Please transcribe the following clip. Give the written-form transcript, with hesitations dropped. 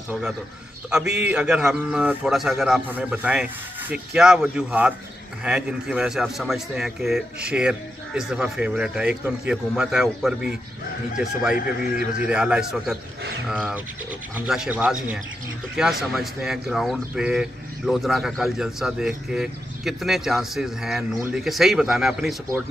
होगा। तो अभी अगर हम थोड़ा सा, अगर आप हमें बताएं कि क्या वजूहात हैं जिनकी वजह से आप समझते हैं कि शेर इस दफ़ा फेवरेट है। एक तो उनकी हुकूमत है, ऊपर भी नीचे सूबाई पे भी वज़ीर आला इस वक्त हमज़ा शहबाज ही हैं। तो क्या समझते हैं ग्राउंड पे लोधरा का कल जलसा देख के कितने चांसेस हैं नून लीग के? सही बताना, अपनी सपोर्ट।